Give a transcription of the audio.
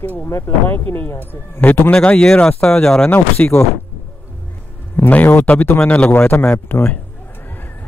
वो मैप लगाए कि नहीं यहाँ से? नहीं, तुमने कहा ये रास्ता जा रहा है ना उपसी को। नहीं, वो तभी तो मैंने लगवाया था मैप तुम्हें।